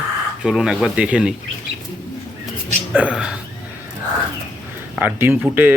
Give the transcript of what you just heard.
চলুন একবার দেখে নিই। আর ডিম ফুটে।